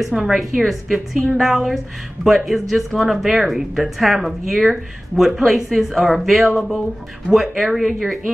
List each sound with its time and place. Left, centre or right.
0.0 s a woman's voice: centre